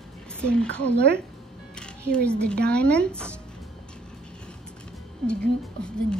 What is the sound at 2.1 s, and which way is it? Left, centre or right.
Speech, centre.